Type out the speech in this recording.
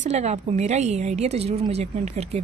लगा आपको मेरा ये आइडिया तो ज़रूर मुझे कमेंट करके।